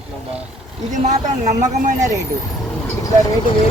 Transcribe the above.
ఇది మాత్రం నమ్మకమైన రేటు. ఇట్లా రేటు.